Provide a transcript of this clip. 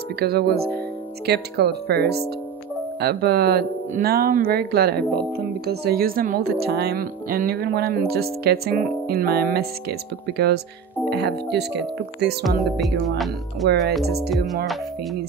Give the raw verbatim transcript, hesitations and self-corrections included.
Because I was skeptical at first, uh, but now I'm very glad I bought them because I use them all the time, and even when I'm just sketching in my messy sketchbook, because I have two sketchbooks, this one, the bigger one, where I just do more finished.